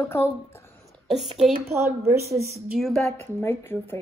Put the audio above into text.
Called Escape Pod versus Dewback Microframe.